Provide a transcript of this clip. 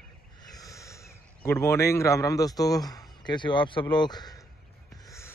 Good morning, Ram Ram दोस्तों, कैसे हो आप सब लोग।